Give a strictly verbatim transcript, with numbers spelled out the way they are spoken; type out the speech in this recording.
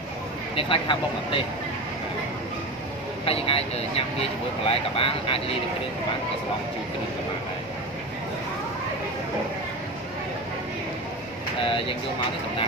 អ្នកខ្លះគេហៅបុកម្ទេសហើយយើងអាចញ៉ាំវាជាមួយបន្លែក៏បានអាចលាយនឹងគ្រឿងក៏បានក៏ស្លម្ជូរគ្រឿងក៏បានដែរអឺយើងយកមកនេះសំណា។